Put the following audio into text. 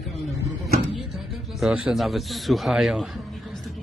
Proszę, nawet słuchają.